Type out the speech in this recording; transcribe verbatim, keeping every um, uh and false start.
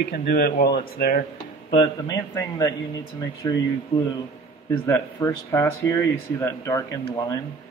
You can do it while it's there, but the main thing that you need to make sure you glue is that first pass here. You see that darkened line?